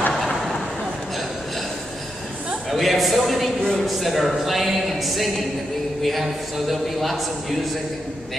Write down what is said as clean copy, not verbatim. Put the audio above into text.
We have so many groups that are playing and singing that we have, so there'll be lots of music and